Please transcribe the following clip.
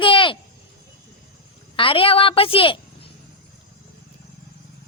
ये. अरे वापस ये.